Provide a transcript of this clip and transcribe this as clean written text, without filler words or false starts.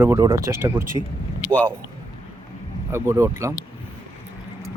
বোর্ডে ওঠার চেষ্টা করছি। ওয়াও, বোর্ডে উঠলাম।